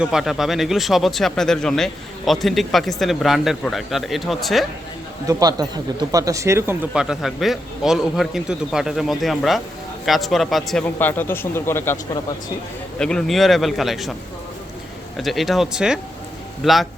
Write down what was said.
দোপাট্টা পাবেন। এগুলো সব হচ্ছে আপনাদের জন্য অথেন্টিক পাকিস্তানি ব্র্যান্ডের প্রোডাক্ট। আর এটা হচ্ছে দোপাট্টা থাকবে, দোপাট্টা সেরকম দোপাট্টা থাকবে। অল ওভার কিন্তু দোপাট্টার মধ্যে আমরা কাজ করা পাচ্ছি এবং পাটা তো সুন্দর করে কাজ করা পাচ্ছি। এগুলো new arrival collection. আচ্ছা, এটা হচ্ছে ব্ল্যাক।